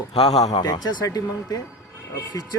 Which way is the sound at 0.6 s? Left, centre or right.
Left.